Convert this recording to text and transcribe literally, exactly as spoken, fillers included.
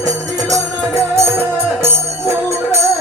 ಇಲನಗ.